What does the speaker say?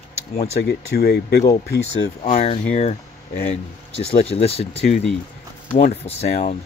Once I get to a big old piece of iron here and just let you listen to the wonderful sound.